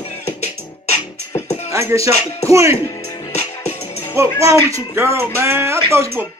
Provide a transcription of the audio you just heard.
I get shot to Queenie. What wrong with you, girl, man? I thought you were.